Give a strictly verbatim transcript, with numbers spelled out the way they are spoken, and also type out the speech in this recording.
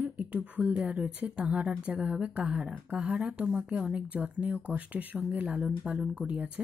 একটু ভুল দেওয়া রয়েছে, তাহারার জায়গা হবে কাহারা। কাহারা তোমাকে অনেক যত্নে ও কষ্টের সঙ্গে লালন পালন করিয়াছে।